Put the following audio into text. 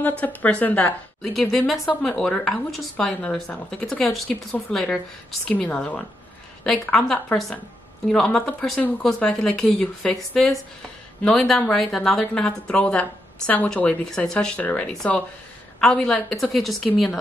I'm the type of person that, like, if they mess up my order, I would just buy another sandwich. Like, it's okay, I'll just keep this one for later. Just give me another one. Like, I'm that person. You know, I'm not the person who goes back and like, can you fix this? Knowing damn right that now they're gonna have to throw that sandwich away because I touched it already. So I'll be like, it's okay, just give me another.